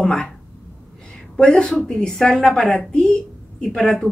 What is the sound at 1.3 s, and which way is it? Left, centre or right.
A woman's voice, centre.